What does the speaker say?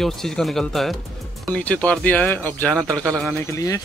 उस चीज़ का निकलता है। नीचे उतार दिया है, अब जाना तड़का लगाने के लिए।